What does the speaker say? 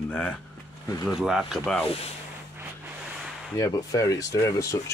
There. A good lark about. Yeah, but ferrets, they're ever such